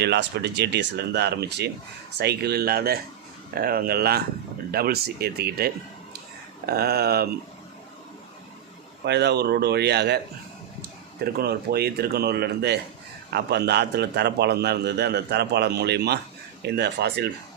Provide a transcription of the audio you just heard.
லாஸ்பேட்டை ஜேடிஎஸ்லேருந்து ஆரம்பித்து சைக்கிள் இல்லாத அவங்கெல்லாம் டபுள்ஸ் ஏற்றிக்கிட்டு வழுதாவூர் ரோடு வழியாக திருக்கனூர் போய் திருக்கனூர்லேருந்து அப்போ அந்த ஆற்றுல தரப்பாலம் தான் இருந்தது. அந்த தரப்பாலம் மூலிமா இந்த ஃபாசில்.